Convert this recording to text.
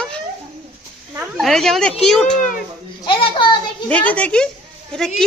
আরে যে আমাদের কিউট, দেখি দেখি এটা কি।